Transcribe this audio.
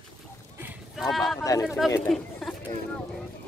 Ako ba? Ako tayo nagchinelas.